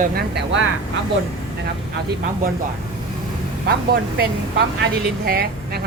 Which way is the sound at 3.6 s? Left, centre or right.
Right.